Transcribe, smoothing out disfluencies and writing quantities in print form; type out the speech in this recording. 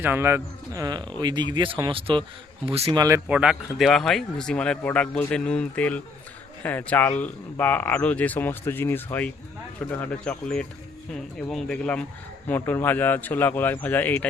জানলার ওই দিক দিয়ে সমস্ত ভুসিমালের প্রোডাক্ট দেওয়া হয়। ভুসিমালের প্রোডাক্ট বলতে নুন, তেল, হ্যাঁ, চাল বা আরও যে সমস্ত জিনিস হয়, ছোটোখাটো চকলেট, এবং দেখলাম মটর ভাজা, ছোলা কলাই ভাজা, এই।